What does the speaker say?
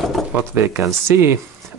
What we can see.